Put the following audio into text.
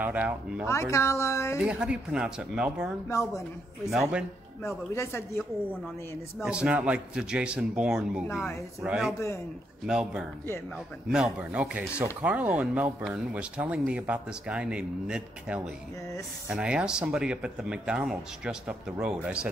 Out in Melbourne. Hi, Carlo. How do you pronounce it? Melbourne? Melbourne. Melbourne? Melbourne. We don't say the orn on the end. It's Melbourne. It's not like the Jason Bourne movie, no, it's right? Melbourne. Melbourne. Yeah, Melbourne. Melbourne. Okay, so Carlo in Melbourne was telling me about this guy named Ned Kelly. Yes. And I asked somebody up at the McDonald's just up the road. I said,